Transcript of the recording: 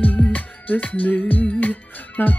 It's me, not.